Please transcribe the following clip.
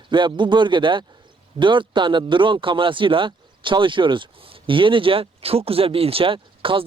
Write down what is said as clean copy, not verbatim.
Ve bu bölgede 4 tane drone kamerasıyla çalışıyoruz. Yenice çok güzel bir ilçe. Kaz